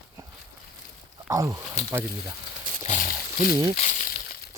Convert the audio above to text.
아우, 안 빠집니다. 자, 손이.